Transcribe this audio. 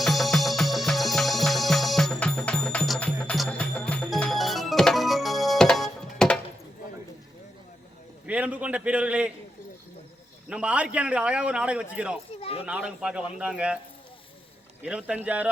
பேரன்பு கொண்ட பெரியவர்களே, நம்ம ஆர்கே அழகாக ஒரு நாடகம் வச்சுக்கிறோம். ஏதோ நாடகம் பார்க்க வந்தாங்க. 25,000.